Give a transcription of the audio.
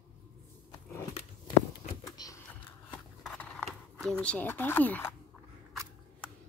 Giờ mình sẽ test nha.